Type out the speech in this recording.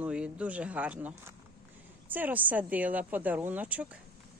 Дуже гарно. Це розсадила подаруночок.